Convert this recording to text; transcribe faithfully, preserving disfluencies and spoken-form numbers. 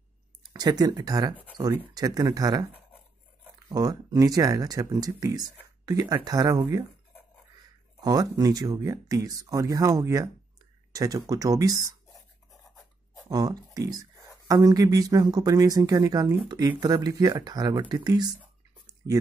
छः तीन अठारह, सॉरी छः तीन अठारह और नीचे आएगा छः पंचे तीस, तो ये अट्ठारह हो गया और नीचे हो गया तीस, और यहाँ हो गया छः चौको चौबीस और तीस। अब इनके बीच में हमको परिमेय संख्या निकालनी है, तो एक तरफ लिखिए अट्ठारह बट्टे तीस, ये।